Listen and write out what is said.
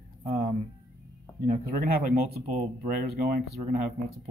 You know, because we're gonna have like multiple brayers going, because we're gonna have multiple.